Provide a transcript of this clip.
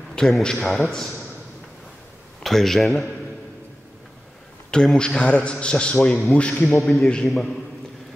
To je muškarac, to je žena, to je muškarac sa svojim muškim obilježjima.